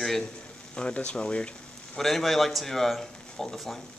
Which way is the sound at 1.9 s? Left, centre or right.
Centre.